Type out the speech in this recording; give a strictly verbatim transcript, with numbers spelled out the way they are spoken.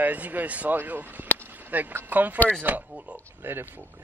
As you guys saw, yo, like, comfort's up. Hold up, let it focus.